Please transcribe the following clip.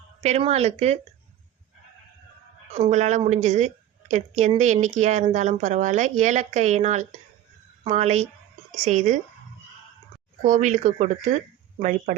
பெருமாளுக்கு உங்களால் முடிஞ்சது எந்த எண்ணிக்கையாக இருந்தாலும் பரவாயில்ல, ஏலக்காயினால் மாலை செய்து கோவிலுக்கு கொடுத்து வழிபட.